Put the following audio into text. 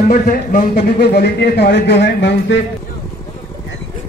Members हैं, मैं उन सभी को, वॉलंटियर्स हमारे जो हैं, मैं उनसे।